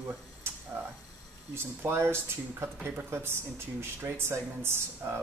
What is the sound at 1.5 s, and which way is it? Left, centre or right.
Speech, right.